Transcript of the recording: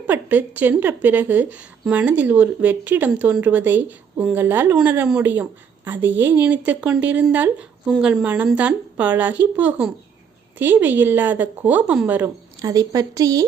புறப்பட்டு சென்ற பிறகு மனதில் ஒரு வெற்றிடம் தோன்றுவதை உங்களால் உணர முடியும். அதையே நினைத்து கொண்டிருந்தால் உங்கள் மனம்தான் பாழாகி போகும். தேவையில்லாத கோபம் வரும். அதை பற்றியே.